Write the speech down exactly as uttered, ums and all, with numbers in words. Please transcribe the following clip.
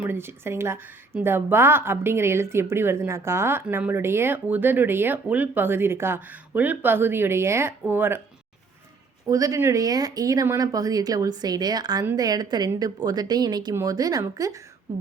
முடிஞ்சிச்சு, சரிங்களா? இந்த பா அப்படிங்கிற எழுத்து எப்படி வருதுனாக்கா, நம்மளுடைய உதடுடைய உள்பகுதி இருக்கா, உள்பகுதியுடைய ஓர உதட்டினுடைய ஈரமான பகுதி இருக்குல்ல உள் சைடு, அந்த இடத்த ரெண்டு உதட்டையும் இணைக்கும் போது நமக்கு.